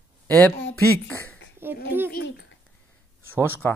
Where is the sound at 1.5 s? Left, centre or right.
Right.